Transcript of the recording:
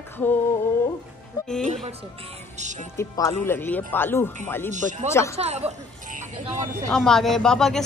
हो इतनी पालू लग रही है, पालू हमारी बच्चा। हम आ गए बाबा के।